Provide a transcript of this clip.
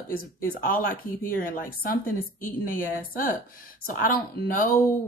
Is all I keep hearing. Like something is eating their ass up. So I don't know.